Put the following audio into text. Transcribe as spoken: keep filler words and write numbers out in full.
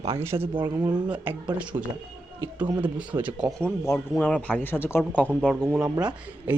ভাগের সাহায্যে বর্গমূল হলো একবারে সোজা, একটু আমাদের বুঝতে হবে যে কখন বর্গমূল আমরা ভাগের সাহায্যে করবো, কখন বর্গমূল আমরা এই।